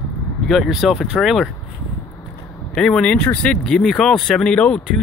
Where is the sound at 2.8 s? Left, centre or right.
Centre.